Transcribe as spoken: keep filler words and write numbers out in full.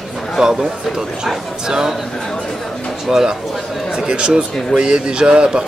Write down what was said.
Pardon, attendez, je vais mettre ça. Voilà. C'est quelque chose qu'on voyait déjà à partir.